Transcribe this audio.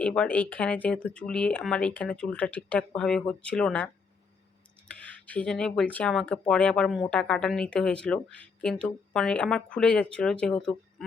এবার এইখানে যেহেতু চুলিয়ে আমার এইখানে চুলটা ঠিকঠাকভাবে হচ্ছিলো না, সেই জন্যই বলছি আমাকে পরে আবার মোটা কাটা নিতে হয়েছিলো, কিন্তু মানে আমার খুলে যাচ্ছিলো যেহেতু।